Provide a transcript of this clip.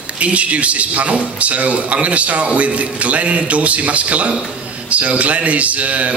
Introduce this panel. So I'm going to start with Glenn Dolcimascolo. So Glenn is